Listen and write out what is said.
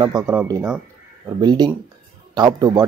என்ன பார்க்குறோம் அப்படின்னா, ஒரு building top to bottom.